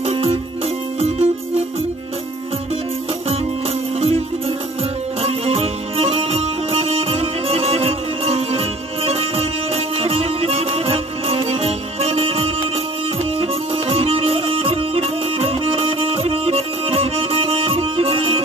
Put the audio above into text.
(no speech)